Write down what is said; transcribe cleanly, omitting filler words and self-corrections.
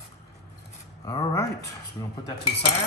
All right, so we're gonna put that to the side.